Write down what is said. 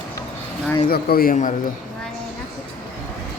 હા, એ તો કવિ અમારે તો. મારે નાખું છે.